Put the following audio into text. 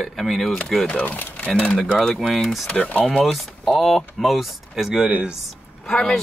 I mean, it was good though. And then the garlic wings, they're almost as good as Parmesan.